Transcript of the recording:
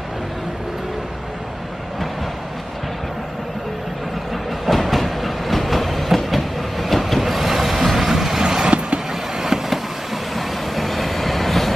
(no speech)